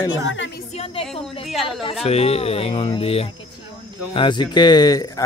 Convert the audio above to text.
La misión de En un día lo logramos. Sí, en un día. Así que.